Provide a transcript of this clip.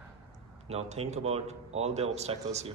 Now think about all the obstacles you